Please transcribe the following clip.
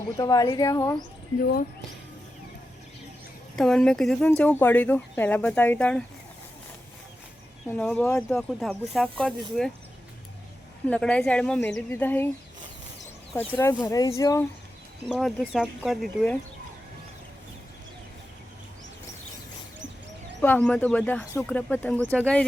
તો વાળી રહ્યા હો. જુઓ, તમને મેં કીધું હતું ને જેવું પડ્યું હતું પહેલાં બતાવી તાણ. અને હવે બધું આખું ધાબુ સાફ કરી દીધું. એ લકડાઈ સાઈડમાં મેલી દીધા હે, કચરો ભરાઈ ગયો, બધું સાફ કરી દીધું. એ આમાં તો બધા છોકરા પતંગો ચગાવી.